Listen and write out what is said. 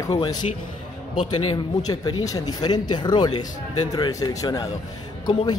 El juego en sí, vos tenés mucha experiencia en diferentes roles dentro del seleccionado. ¿Cómo ves